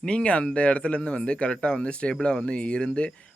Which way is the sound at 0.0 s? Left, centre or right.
Left.